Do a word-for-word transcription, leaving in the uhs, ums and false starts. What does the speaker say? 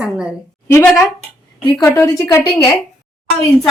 सांगणार आहे. ही बघा, ही कटोरीची कटिंग आहे. पाव इंच.